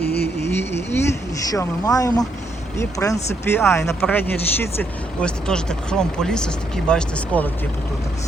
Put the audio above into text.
І що ми маємо? І, в принципі, і на передній решітці ось тут теж так хром поліз, ось такий, бачите, сколик, типу, тут.